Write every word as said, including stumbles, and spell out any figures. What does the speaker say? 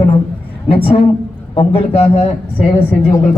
நிச்சயம் உங்களுக்காக சேவை செஞ்சு உங்களுக்கு.